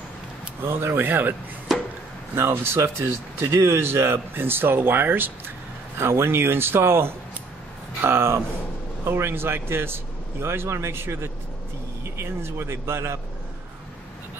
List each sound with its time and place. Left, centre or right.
0.6 s speech: right
1.7 s a sound: centre
2.3 s speech: right
5.9 s speech: right